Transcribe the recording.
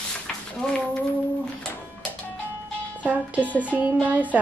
Oh, Just to see myself.